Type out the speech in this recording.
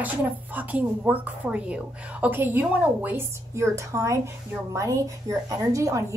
Actually gonna fucking work for you. Okay, you don't want to waste your time, your money, your energy on